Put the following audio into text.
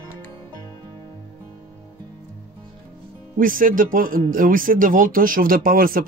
We set the voltage of the power supply.